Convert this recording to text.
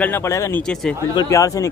निकलना पड़ेगा नीचे से, बिल्कुल प्यार से।